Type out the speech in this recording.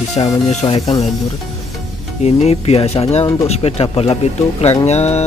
Bisa menyesuaikan lah lur. Ini biasanya untuk sepeda balap itu cranknya